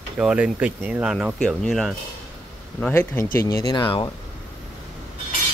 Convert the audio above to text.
Cho lên kịch ấy là nó kiểu như là nó hết hành trình như thế nào ấy.